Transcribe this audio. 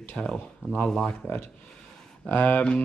Tail, and I like that.